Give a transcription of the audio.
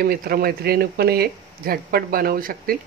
मित्रमैत्रिणी पण हे झटपट बनवू शकतील.